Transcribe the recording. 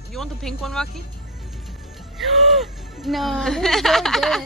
You want the pink one, Rocky? No, this is really good.